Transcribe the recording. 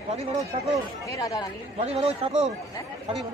वाली मनोज ठाकुर, हे राधा रानी, वाली मनोज ठाकुर, वाली।